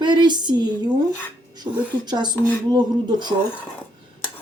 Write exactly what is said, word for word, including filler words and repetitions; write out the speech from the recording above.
Пересію, щоб тут часом не було грудочок.